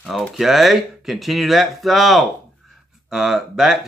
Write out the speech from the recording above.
Okay, continue that thought. Back to